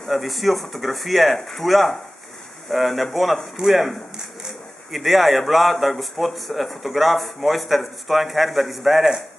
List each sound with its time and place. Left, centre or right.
0.1 s a man's voice: centre